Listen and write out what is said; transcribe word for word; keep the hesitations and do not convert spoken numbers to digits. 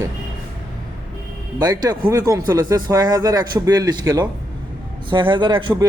বাইকটা খুবই কম চলেছে, ছয় হাজার একশো বিয়াল্লিশ কিলো, ছয় হাজার একশো।